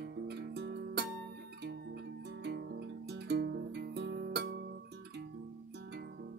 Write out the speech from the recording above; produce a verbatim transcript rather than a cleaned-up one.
(no speech)